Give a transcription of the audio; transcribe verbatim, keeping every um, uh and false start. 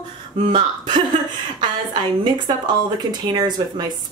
mop as I mix up all the containers with my